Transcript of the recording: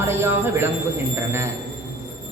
மாலையாக விளங்குகின்றன.